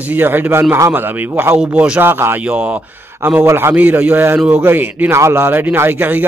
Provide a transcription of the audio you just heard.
Siiyey Xildhibaan Maxamed Abiib waxa uu booshaaqayo ama walxamiirayo ee aanu ogeyn dhinaca laale dhinacay ka xiga.